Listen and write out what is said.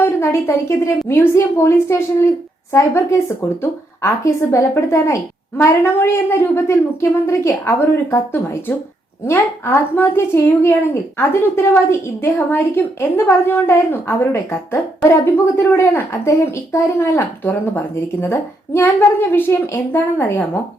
ഒരു നടി തനിക്കെതിരെ മ്യൂസിയം പോലീസ് സ്റ്റേഷനിൽ സൈബർ കേസ് കൊടുത്തു. ആ കേസ് ബലപ്പെടുത്താനായി മരണമൊഴി എന്ന രൂപത്തിൽ മുഖ്യമന്ത്രിക്ക് അവർ ഒരു കത്തും അയച്ചു. ഞാൻ ആത്മഹത്യ ചെയ്യുകയാണെങ്കിൽ അതിനുത്തരവാദി ഇദ്ദേഹമായിരിക്കും എന്ന് പറഞ്ഞുകൊണ്ടായിരുന്നു അവരുടെ കത്ത്. ഒരഭിമുഖത്തിലൂടെയാണ് അദ്ദേഹം ഇക്കാര്യങ്ങളെല്ലാം തുറന്നു പറഞ്ഞിരിക്കുന്നത്. ഞാൻ പറഞ്ഞ വിഷയം എന്താണെന്നറിയാമോ?